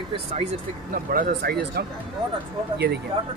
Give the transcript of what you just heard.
Size इसका कितना बड़ा सा साइज है इसका, ये देखिए।